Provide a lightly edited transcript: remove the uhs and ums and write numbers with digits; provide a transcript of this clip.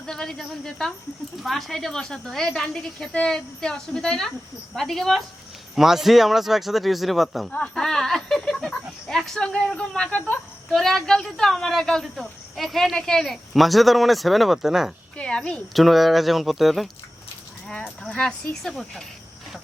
বাড়ি যখন যেতাম বা সাইডে বসাতো, এ ডান দিকে খেতে দিতে অসুবিধা হয় না, বাদিকে বস। মাসি আমরা সব একসাথে টিউশনি পারতাম। হ্যাঁ, একসঙ্গে এরকম মাখাতো, তোর এক গাল দিত, আমার এক গাল দিত, এ খেয়ে নে খেয়ে নে। মাসি তোর মনে সেভেনে পড়তে না? কে আমি? চুনো কাকার কাছে যখন পড়তে যেত। হ্যাঁ হ্যাঁ, সিক্সে পড়তাম।